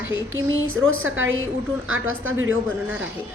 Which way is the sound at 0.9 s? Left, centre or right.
Right.